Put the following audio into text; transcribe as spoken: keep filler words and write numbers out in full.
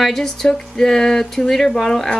I just took the two liter bottle out.